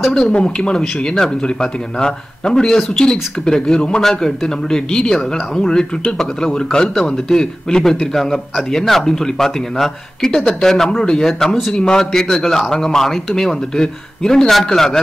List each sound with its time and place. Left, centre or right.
0.1 s a man's voice: centre